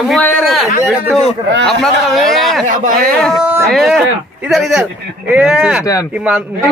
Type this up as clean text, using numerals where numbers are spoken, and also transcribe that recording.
बिट्टू, अपना तरफ, इधर, इधर।